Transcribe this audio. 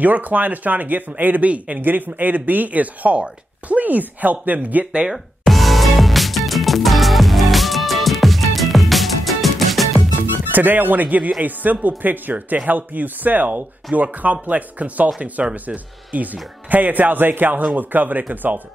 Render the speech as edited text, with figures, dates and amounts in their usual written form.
Your client is trying to get from A to B, and getting from A to B is hard. Please help them get there. Today, I want to give you a simple picture to help you sell your complex consulting services easier. Hey, it's Alzay Calhoun with Covenant Consulting.